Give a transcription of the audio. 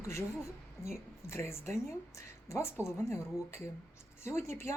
Живу в Дрездені 2,5 роки. Сьогодні.